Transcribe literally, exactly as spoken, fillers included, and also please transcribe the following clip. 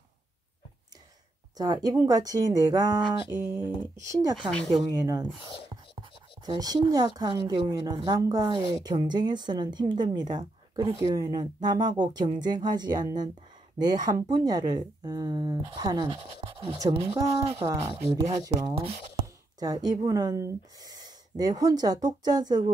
자, 이분같이 내가 이 신약한 경우에는, 자, 신약한 경우에는 남과의 경쟁에서는 힘듭니다. 그럴 경우에는 남하고 경쟁하지 않는 내 한 분야를 어, 파는 전문가가 유리하죠. 자, 이분은 내 혼자 독자적으로.